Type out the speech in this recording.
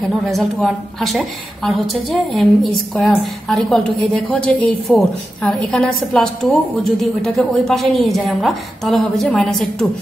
কেন, রেজাল্ট 1 আসে। আর হচ্ছে যে M square R equal to এই দেখো যে এই 4 আর এখানে আছে +2, যদি ওইটাকে ওই পাশে নিয়ে যাই আমরা তাহলে হবে যে -2।